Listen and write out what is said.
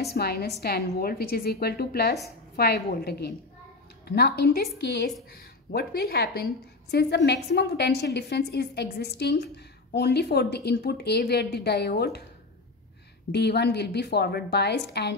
Minus 10 volt, which is equal to plus 5 volt again. Now in this case, what will happen, since the maximum potential difference is existing only for the input A, where the diode D1 will be forward biased and